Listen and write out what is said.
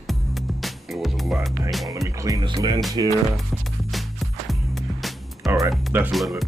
It was a lot. Hang on, let me clean this lens here. All right, that's a little bit.